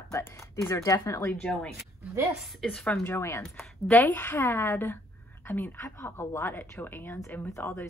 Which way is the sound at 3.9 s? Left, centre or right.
Left.